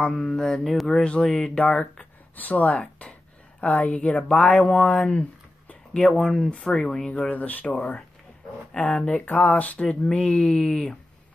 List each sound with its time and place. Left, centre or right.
0.2 s speech: centre
1.0 s speech: left
2.3 s speech: left; by 5.2 s centre
6.0 s speech: centre
6.4 s speech: left
7.3 s speech: left
8.7 s speech: centre
9.2 s speech: left
9.8 s speech: centre